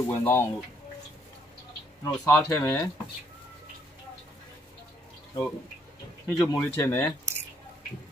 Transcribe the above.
ဝင်သွားအောင်လို့ကျွန်တော်ဆားထည့်မယ်။တို့ဟင်းချိုမှုန့်လေးထည့်မယ်။